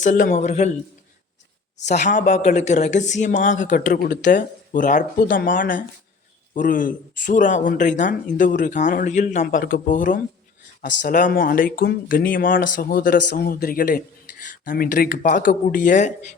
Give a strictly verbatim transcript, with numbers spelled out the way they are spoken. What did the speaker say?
வஸல்லம் அவர்கள் சஹாபாக்களுக்கு ரகசியமாக கற்றுக் கொடுத்த ஒரு அற்புதமான ஒரு சூரா ஒன்றை தான் இந்த ஒரு காணொளியில் நாம் பார்க்க போகிறோம். அஸ்ஸலாமு அலைக்கும் கண்ணியமான சகோதர சகோதரிகளே, நாம் இன்றைக்கு பார்க்கக்கூடிய